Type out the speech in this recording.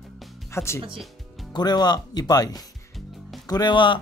8。これはいっぱい。これは。